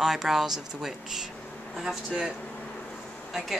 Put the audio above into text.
Eyebrows of the witch. I get